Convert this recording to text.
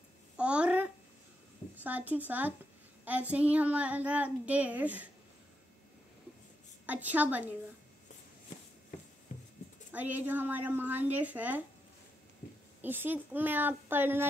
और साथ ही साथ ऐसे ही हमारा देश अच्छा बनेगा। और ये जो हमारा महान देश है, इसी में आप पढ़ना।